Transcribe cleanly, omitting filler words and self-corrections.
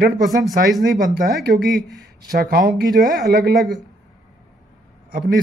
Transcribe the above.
100% size नहीं बनता है, क्योंकि शाखाओं की जो है अलग अलग अपनी।